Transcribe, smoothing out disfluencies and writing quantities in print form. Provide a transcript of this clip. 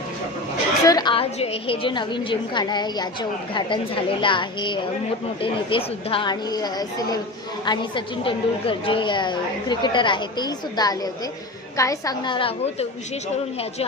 Sir, आज हे जे नवीन जिमखाना आहे याचे उद्घाटन झालेलं आहे. मोठमोठे नेतेसुद्धा आणि सेलेब आणि सचिन तेंडुलकर जे क्रिकेटर आहे तेही सुद्धा आले होते. काय सांगणार आहोत विशेष करून ह्याचे?